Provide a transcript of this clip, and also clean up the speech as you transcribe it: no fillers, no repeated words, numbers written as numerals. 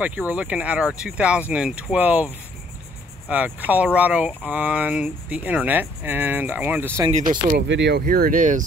Like you were looking at our 2012 Colorado on the internet, and I wanted to send you this little video. Here it is.